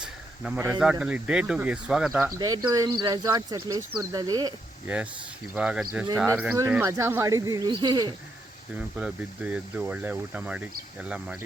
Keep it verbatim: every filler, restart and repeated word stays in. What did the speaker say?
ನಮ್ಮ ರೆಸಾರ್ಟ್ನಲ್ಲಿ ಡೇ ಟೂಗೆ ಸ್ವಾಗತ. Day to in resort ಸಕಲೇಶ್ಪುರದಲ್ಲಿ. S, ಇವಾಗ ಜಸ್ಟ್ ಆರು ಗಂಟೆ. ಫುಲ್ ಮಜಾ ಮಾಡಿದೀವಿ. ಸ್ವಿಮ್ಮಿಂಗ್ ಪೂಲ್ ಬಿದ್ದು ಎದ್ದು ಒಳ್ಳೆ ಊಟ ಮಾಡಿ ಎಲ್ಲ ಮಾಡಿ.